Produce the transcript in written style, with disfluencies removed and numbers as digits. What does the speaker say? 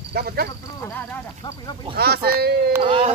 Dapat kah? Ada, ada, ada. Dapat, dapat. Asik.